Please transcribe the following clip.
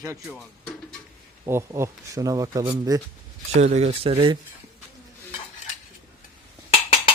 Çekiyor abi. Oh oh, şuna bakalım bir. Şöyle göstereyim.